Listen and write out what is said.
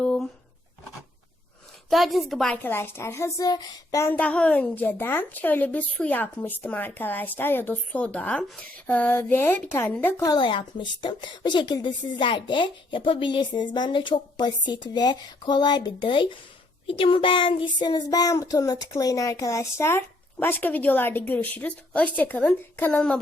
Gördüğünüz gibi arkadaşlar hazır. Ben daha önceden şöyle bir su yapmıştım arkadaşlar ya da soda ve bir tane de kola yapmıştım. Bu şekilde sizler de yapabilirsiniz. Ben de çok basit ve kolay bir day. Videomu beğendiyseniz beğen butonuna tıklayın arkadaşlar. Başka videolarda görüşürüz. Hoşçakalın. Kanalıma